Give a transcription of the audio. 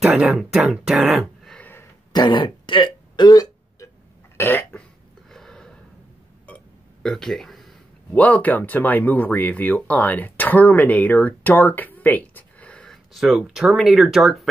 Dun dun dun dun dun dun. Okay. Welcome to my movie review on Terminator Dark Fate. So, Terminator Dark